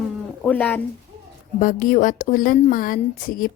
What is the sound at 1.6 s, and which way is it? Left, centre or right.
A woman's voice, left.